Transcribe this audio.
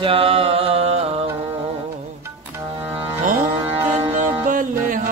जाऊं। होत न।